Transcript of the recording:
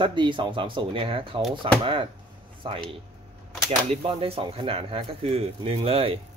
ZD 230เนี่ยฮะเขาสามารถใส่ แกน ribbon ได้ 2 ขนาดนะฮะก็คือ 1 เลย